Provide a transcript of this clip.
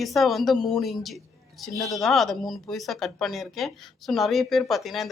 பீஸாக வந்து 3 இன்ச்சு சின்னது தான், அதை 3 பீஸாக கட் பண்ணியிருக்கேன். ஸோ நிறைய பேர் பார்த்தீங்கன்னா இந்த